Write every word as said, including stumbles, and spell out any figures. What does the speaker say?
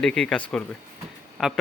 রেখেই কাজ করবে। আপনার।